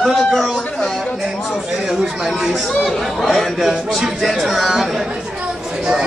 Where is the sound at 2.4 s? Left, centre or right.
Centre.